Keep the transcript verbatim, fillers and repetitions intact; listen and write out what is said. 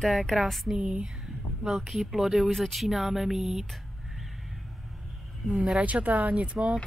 To je krásný, velký plody už začínáme mít. Rajčata nic moc.